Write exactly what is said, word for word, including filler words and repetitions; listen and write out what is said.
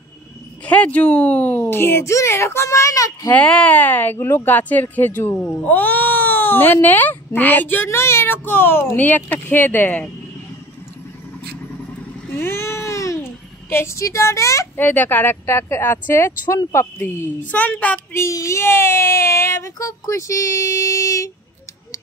খেজুর। খেজুর এরকম হয় না? হ্যাঁ, এগুলো গাছের খেজুর। ও নে নে, তাই জন্যই এরকম। নিয়ে একটা খেয়ে দেখ। হুম, টেস্টি তো অনেক। এই দেখ আর একটা আছে সোন পাপড়ি। সোন পাপড়ি, ইয়ে আমি খুব খুশি।